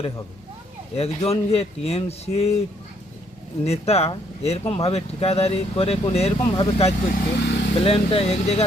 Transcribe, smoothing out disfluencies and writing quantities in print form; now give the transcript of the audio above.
হবে। একজন যে টিএমসি নেতা এরকমভাবে ঠিকাদারি করে কোন এরকমভাবে কাজ করছে, প্ল্যানটা এক জায়গা।